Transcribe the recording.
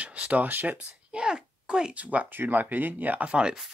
Starships. Yeah, great rap tune in my opinion. Yeah, I found it.